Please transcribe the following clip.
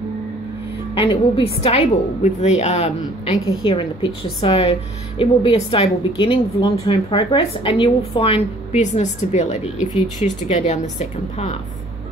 And it will be stable with the anchor here in the picture. So it will be a stable beginning of long-term progress, and you will find business stability if you choose to go down the second path.